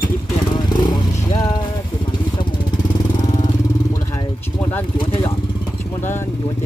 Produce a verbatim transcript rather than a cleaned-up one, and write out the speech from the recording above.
Ít tiền nó thì bỏ xe thì mà đi cho một à một hai chỉ muốn đan chúa thế rồi, chỉ muốn đan chúa.